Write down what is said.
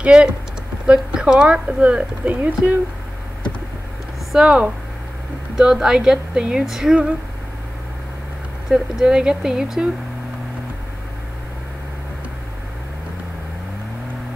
Get the car, the YouTube? So, did I get the YouTube? Did I get the YouTube?